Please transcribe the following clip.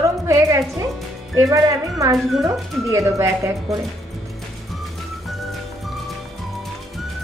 গরম হয়ে গেছে, এবারে আমি মাছগুলো দিয়ে দেবো এক এক করে।